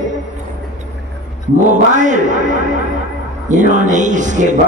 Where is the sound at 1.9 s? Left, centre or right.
Right.